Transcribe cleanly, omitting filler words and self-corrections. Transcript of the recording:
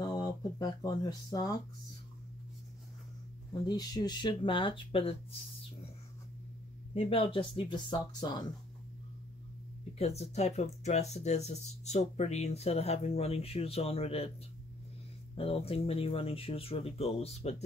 Now I'll put back on her socks. And these shoes should match, but it's, maybe I'll just leave the socks on because the type of dress it is, it's so pretty. Instead of having running shoes on with it, I don't think many running shoes really goes, but